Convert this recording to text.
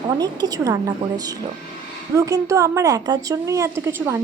অনেক কিছু রান্না করেছিল। শুধু কিন্তু আমার একার জন্যই এত কিছু বানিয়ে।